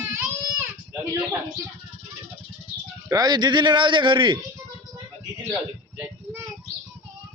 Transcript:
राहू दे, दिदीला राहू दे घरी.